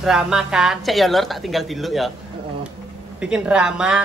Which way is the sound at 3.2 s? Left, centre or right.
Centre.